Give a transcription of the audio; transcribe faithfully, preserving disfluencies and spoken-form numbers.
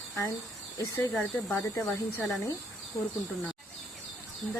And SI గారితో బాధ్యత వహించాలని కోరుకుంటున్నాను.